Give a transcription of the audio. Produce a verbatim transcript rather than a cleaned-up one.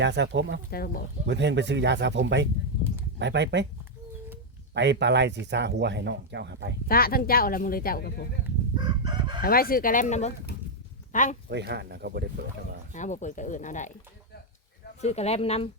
ยาสระผมเอา แต่ต้องบอก บุญเพ่งไปซื้อยาสระผมไป ไปไปไปไปปลาไหลศีรษะหัวให้น้องเจ้าหาไป สะทั้งเจ้าอะไรมึงเลยเจ้ากับผมแต่ไว้ซื้อกระแลมนะบ่ ทั้ง เฮ้ยห่านนะเขาบ่ได้เปิดนะว่า หาบ่เปิดกระอื่นเอาได้ ซื้อกระแลมนำ